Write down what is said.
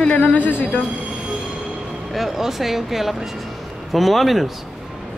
Helena necessita. Eu sei o que ela precisa. Vamos lá, meninos?